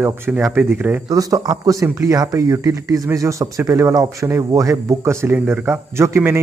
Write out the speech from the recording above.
Option यहाँ पे दिख रहे हैं। तो दोस्तों आपको सिंपली यहाँ पे यूटिलिटीज में जो सबसे पहले वाला ऑप्शन है वो है बुक का सिलेंडर का, जो कि मैंने